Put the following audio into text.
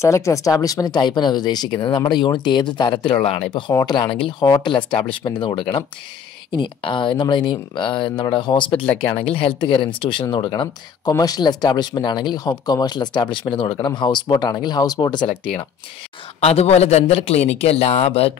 Select establishment type എന്ന് ഉദ്ദേശിക്കുന്നത് നമ്മുടെ യൂണിറ്റ് ഏത് തരത്തിലുള്ളതാണ്. ഇപ്പോൾ ഹോട്ടലാണെങ്കിൽ ഹോട്ടൽ എസ്റ്റാബ്ലിഷ്മെൻറ്റ് എന്ന് കൊടുക്കണം. ഇനി നമ്മുടെ ഹോസ്പിറ്റലൊക്കെ ആണെങ്കിൽ health care institution എന്ന് കൊടുക്കണം. കൊമേഴ്ഷ്യൽ എസ്റ്റാബ്ലിഷ്മെൻറ്റ് ആണെങ്കിൽ കൊമേഴ്ഷ്യൽ എസ്റ്റാബ്ലിഷ്മെൻറ്റ് എന്ന് കൊടുക്കണം. ഹൗസ് ബോട്ട് ആണെങ്കിൽ house boat select ചെയ്യണം. അതുപോലെ dental clinic, lab,